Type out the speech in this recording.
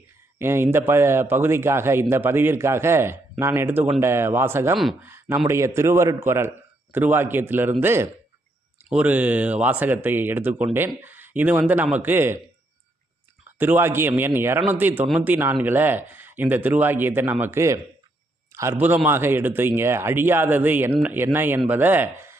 இந்த பகுதிக்காக, இந்த பதிவிற்காக நான் எடுத்துக்கொண்ட வாசகம் நம்முடைய திருவருட்குரல் திருவாக்கியத்திலிருந்து ஒரு வாசகத்தை எடுத்துக்கொண்டேன். இது நமக்கு திருவாக்கியம் எண் 294 இந்த திருவாக்கியத்தை நமக்கு அற்புதமாக எடுத்து இங்கே அழியாதது என்ன என்பதை